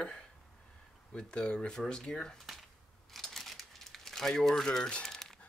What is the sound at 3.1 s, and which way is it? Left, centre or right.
Crumpling, centre.